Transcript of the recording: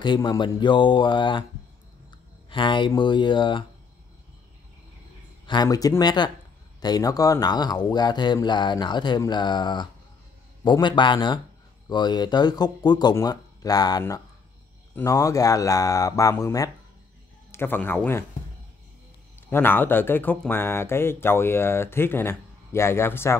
Khi mà mình vô 29 m á thì nó có nở hậu ra thêm là nở thêm là 4,3 m nữa. Rồi tới khúc cuối cùng á là nó ra là 30 m cái phần hậu nha. Nó nở từ cái khúc mà cái chồi thiết này nè dài ra phía sau.